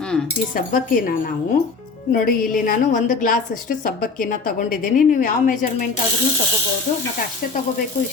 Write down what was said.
ಈ ಸಬ್ಬಕ್ಕಿನ ನಾವು ನೋಡಿ, ಇಲ್ಲಿ ನಾನು ಒಂದು ಗ್ಲಾಸ್ ಅಷ್ಟು ಸಬ್ಬಕ್ಕಿನ ತಗೊಂಡಿದ್ದೀನಿ. ನೀವು ಯಾವ ಮೆಜರ್ಮೆಂಟ್ ಆದ್ರೂ ತಗೋಬೋದು, ಮತ್ತು ಅಷ್ಟೇ ತಗೋಬೇಕು.